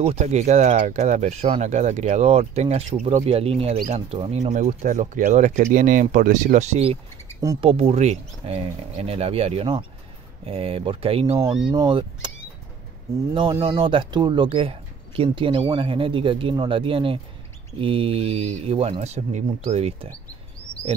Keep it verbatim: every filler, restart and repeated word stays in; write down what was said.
Gusta que cada, cada persona, cada criador tenga su propia línea de canto. A mí no me gustan los criadores que tienen, por decirlo así, un popurrí eh, en el aviario, ¿no? Eh, porque ahí no, no, no, no notas tú lo que es quién tiene buena genética, quién no la tiene. Y, y bueno, ese es mi punto de vista.